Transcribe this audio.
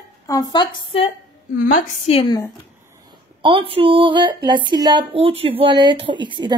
Un fax Maxime. Entoure la syllabe où tu vois la lettre X. إذا.